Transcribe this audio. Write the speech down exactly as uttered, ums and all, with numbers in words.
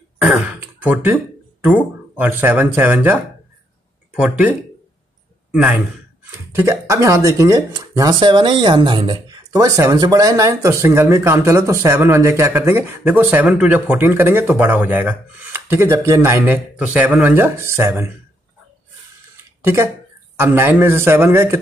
Forty two और seven seven जा forty nine, ठीक है। अब यहाँ देखेंगे, यहाँ सेवन है यहाँ नाइन है, तो भाई सेवन से बड़ा है नाइन, तो सिंगल में काम चला, तो सेवन वन जा क्या कर देंगे, देखो सेवन टू जब फोर्टीन करेंगे तो बड़ा हो जाएगा, ठीक है, जबकि ये नाइन है तो सेवन वन जा सेवन, ठीक है। अब नाइन में से सेवन गए।